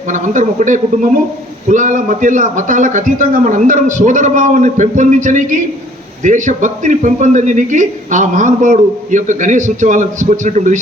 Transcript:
మనమందరం ఒకటే కుటుంబము. కులాల మతాలకు అతీతంగా మనందరం సోదరభావాన్ని పెంపొందించనీకి, దేశభక్తిని పెంపొందించనీకి ఆ మహానుభావుడు ఈ యొక్క గణేష్ ఉత్సవాలను తీసుకొచ్చినటువంటి.